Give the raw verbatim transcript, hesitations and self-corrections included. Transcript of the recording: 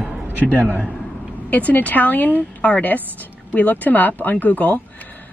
Cidello. It's an Italian artist. We looked him up on Google.